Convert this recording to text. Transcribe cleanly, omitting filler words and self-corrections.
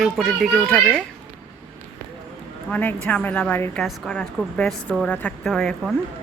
উপরের দিকে উঠাবে। অনেক ঝামেলা বাড়ির কাজ করা, খুব ব্যস্ত ওরা থাকতে হয় এখন।